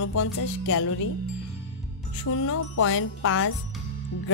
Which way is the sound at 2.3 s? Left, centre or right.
Left.